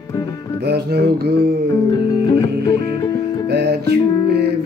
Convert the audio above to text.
There's no good that you ever.